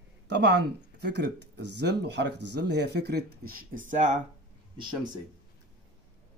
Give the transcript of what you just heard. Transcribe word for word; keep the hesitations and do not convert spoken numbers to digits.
طبعا فكرة الظل وحركة الظل هي فكرة الساعة الشمسية.